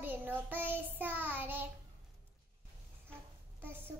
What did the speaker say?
बिनो पैसा रे। सब।